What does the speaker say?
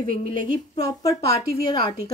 मिलेगी, proper party wear article.